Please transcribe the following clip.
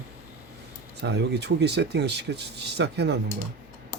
자, 여기 초기 세팅을 시작해 놓는 거야.